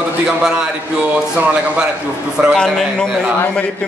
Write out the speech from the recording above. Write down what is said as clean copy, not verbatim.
Tutti i campanari più, sono le campane più frequentemente. Hanno i numeri più